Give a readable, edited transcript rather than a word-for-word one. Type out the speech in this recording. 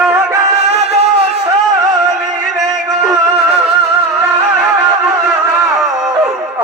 গেল সলিলে গো।